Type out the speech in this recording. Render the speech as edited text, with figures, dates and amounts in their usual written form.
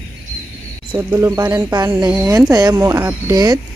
Sebelum panen-panen, saya mau update.